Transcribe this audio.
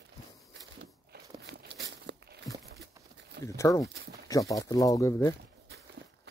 Did a turtle jump off the log over there?